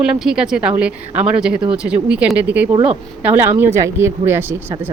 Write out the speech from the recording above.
বললাম ঠিক আছে, তাহলে আমারও যেহেতু হচ্ছে যে উইকেন্ডের দিকেই পড়লো, তাহলে আমিও যাই, গিয়ে ঘুরে আসি সাথে সাথে।